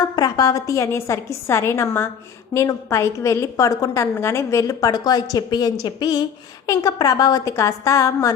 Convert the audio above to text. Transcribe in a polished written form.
ప్రభావతి అనేసరికి సరేనమ్మా నేను పైకి వెళ్ళి పడుకుంటాను కానీ వెళ్ళి పడుకో అని చెప్పి ఇంకా ప్రభావతి కాస్త.